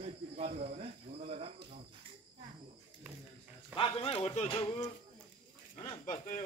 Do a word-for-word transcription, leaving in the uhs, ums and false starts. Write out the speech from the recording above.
बाटो भयो भने घुम्नलाई राम्रो ठाउँ छ। बाटोमै होटल छ ऊ, होइन, बस्दै।